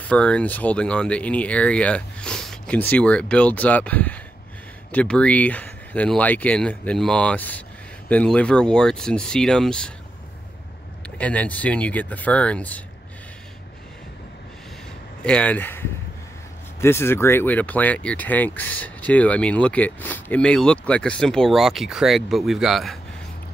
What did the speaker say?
Ferns holding on to any area. You can see where it builds up debris, then lichen, then moss, then liverworts and sedums, and then soon you get the ferns. And this is a great way to plant your tanks too. I mean, look at, it may look like a simple rocky crag, but we've got